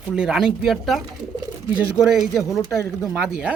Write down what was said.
Fully running পিয়ারটা, বিশেষ করে এই যে হলুদটা, এটা কিন্তু মাদি, হ্যাঁ।